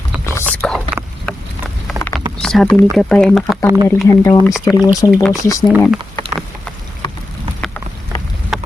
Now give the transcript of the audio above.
Diyos ko. Sabi ni Gabay ay makapangyarihan daw ang misteryosong boses na yan.